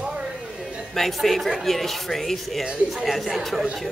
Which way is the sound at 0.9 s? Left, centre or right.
Centre.